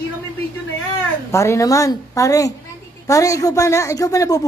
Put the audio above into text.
Tigilan mo yung video na yan. Pare naman, pare. Pare, ikaw pa nabubu.